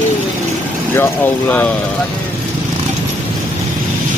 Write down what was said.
Ya Allah.